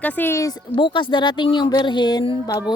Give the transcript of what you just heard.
Kasi bukas darating yung birhen,